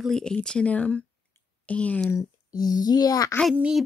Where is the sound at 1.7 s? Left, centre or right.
Left.